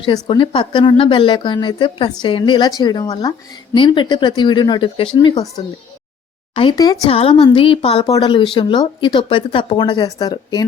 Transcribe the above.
చేసుకొని పక్కనున్న bell icon అయితే ప్రెస్ చేయండి. ఇలా చేయడం వల్ల నేను పెట్టే ప్రతి వీడియో నోటిఫికేషన్ మీకు వస్తుంది. అయితే చాలామంది ఈ పాల పౌడర్ల విషయంలో ఈ తప్పు అయితే తప్పకుండా చేస్తారు.